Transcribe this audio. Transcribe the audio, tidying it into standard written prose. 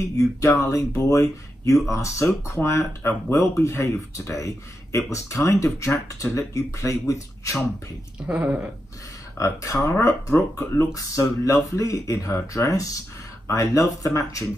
You darling boy, you are so quiet and well behaved today. It was kind of Jack to let you play with Chompy. Cara, Brooke looks so lovely in her dress. I love the matching.